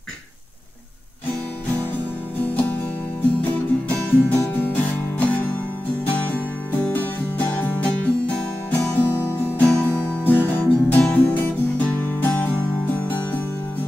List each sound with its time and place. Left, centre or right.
2.4 s music: left